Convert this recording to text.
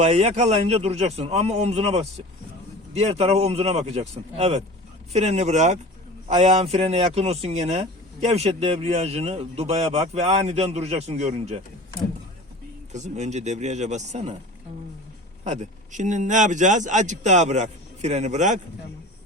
Yakalayınca duracaksın ama omzuna bak. Diğer tarafı omzuna bakacaksın. Evet. Freni bırak. Ayağın frene yakın olsun gene. Gevşet debriyajını, dubaya bak ve aniden duracaksın görünce. Kızım önce debriyaja bassana. Hadi. Şimdi ne yapacağız? Azıcık daha bırak. Freni bırak. Tamam.